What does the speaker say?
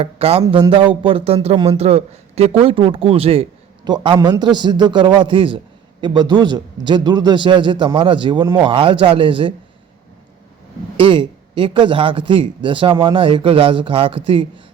કામ ધંધા ઉપર તંત્ર મંત્ર કે કોઈ ટોટકું છે, તો આ મંત્ર સિદ્ધ કરવાથી જ એ બધું જ જે દુર્દશા જે તમારા જીવનમાં હાલ ચાલે છે એ એક જ હાથથી, દશામાના એક જ હાથથી.